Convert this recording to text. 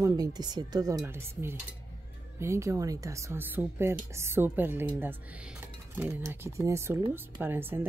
En 27 dólares, miren. Miren qué bonitas son, súper, súper lindas. Miren, aquí tiene su luz para encender.